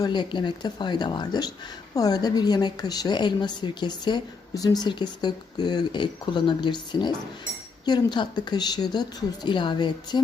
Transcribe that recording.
Eklemekte fayda vardır. Bu arada bir yemek kaşığı elma sirkesi, üzüm sirkesi de kullanabilirsiniz. Yarım tatlı kaşığı da tuz ilave ettim.